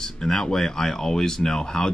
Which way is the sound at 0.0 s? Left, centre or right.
Centre.